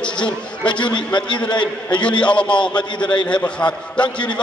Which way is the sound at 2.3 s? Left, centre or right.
Centre.